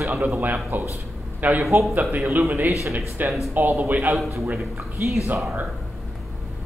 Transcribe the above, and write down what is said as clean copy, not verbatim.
Under the lamppost. Now you hope that the illumination extends all the way out to where the keys are.